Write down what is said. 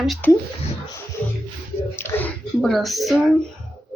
Vermiştim. Burası.